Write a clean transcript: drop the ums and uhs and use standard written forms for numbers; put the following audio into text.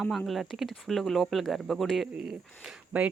మంగళారతికి ఇది ఫుల్ లోపల గర్భగుడి బయట.